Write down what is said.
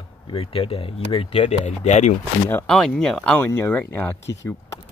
You better tell Daddy. You better tell Daddy. Daddy wants to know. I want to know. I want to know right now. I'll kiss you.